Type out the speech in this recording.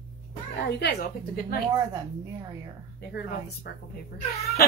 Yeah, you guys all picked a good night. More the merrier. They heard about the sparkle paper.